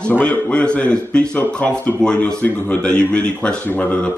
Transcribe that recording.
So what you're saying is be so comfortable in your singlehood that you really question whether the